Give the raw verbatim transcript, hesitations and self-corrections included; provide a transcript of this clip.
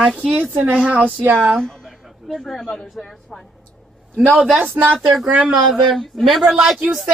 My kids in the house, y'all. Their grandmother's there. It's fine. No, that's not their grandmother. Remember, like you said.